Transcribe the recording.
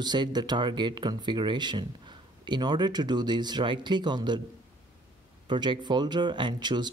Set the target configuration. In order to do this, right click on the project folder and choose